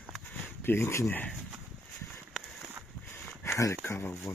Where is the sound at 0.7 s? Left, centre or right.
Left.